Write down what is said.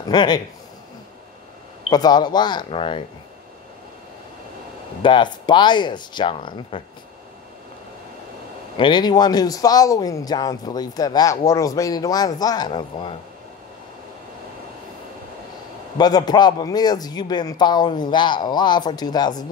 Right? But thought it wasn't, right? That's biased, John. And anyone who's following John's belief that that water was made into wine is lying. That's lying. But the problem is, you've been following that lie for 2,000